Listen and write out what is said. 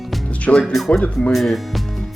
То есть человек приходит, мы